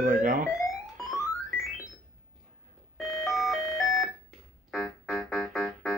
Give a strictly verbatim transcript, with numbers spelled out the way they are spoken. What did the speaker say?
Legal.